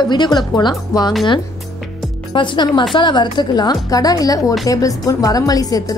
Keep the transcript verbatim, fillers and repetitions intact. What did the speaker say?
வீடியோக்குள்ளே போகலாம் வாங்க. ஃபஸ்ட்டு நம்ம மசாலா வறுத்துக்கலாம். கடாயில் ஒரு டேபிள் ஸ்பூன் வரமல்லி சேர்த்து.